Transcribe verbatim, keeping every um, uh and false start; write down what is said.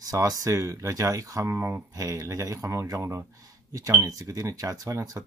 xó sự là do ít không mong phê là do ít không mong rong rồi ít trong này chỉ cái tiếng cha错lần.